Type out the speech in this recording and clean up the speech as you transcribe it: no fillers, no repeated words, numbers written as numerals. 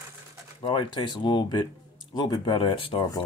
But I like to taste a little bit better at Starbucks.